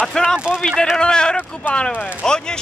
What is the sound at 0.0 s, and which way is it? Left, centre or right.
Speech, centre.